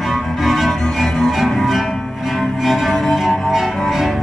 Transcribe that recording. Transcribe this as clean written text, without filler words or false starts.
(no speech)